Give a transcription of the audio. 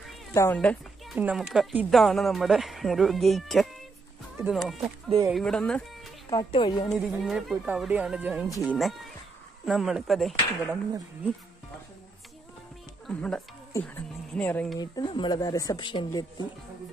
ഇതാണ്ട് പിന്നെ നമുക്ക് ഇതാണ് നമ്മുടെ ഒരു ഗേറ്റ്. ഇത് നോക്കാം, ദേ ഇവിടെ നിന്ന് കാട്ട് വഴിയാണ് ഇതിങ്ങനെ പോയിട്ട് അവിടെയാണ് ജോയിൻ ചെയ്യുന്നത്. നമ്മളിപ്പോൾ അതെ ഇവിടെ നിന്ന് ഇറങ്ങി, നമ്മുടെ ഇവിടെ നിന്ന് ഇങ്ങനെ ഇറങ്ങിയിട്ട് നമ്മളത് റിസപ്ഷനിലെത്തി.